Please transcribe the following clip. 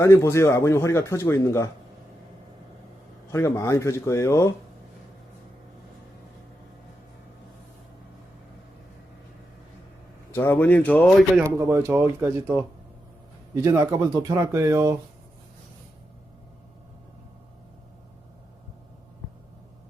따님 보세요. 아버님 허리가 펴지고 있는가? 허리가 많이 펴질 거예요. 자, 아버님 저기까지 한번 가봐요. 저기까지 또. 이제는 아까보다 더 편할 거예요.